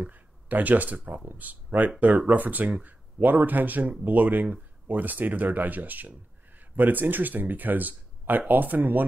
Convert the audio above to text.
Digestive problems, right? They're referencing water retention, bloating, or the state of their digestion. But it's interesting because I often wonder